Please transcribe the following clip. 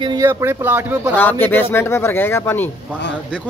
लेकिन ये अपने प्लाट में भरा आपके बेसमेंट में भर गएगा पानी। देखो।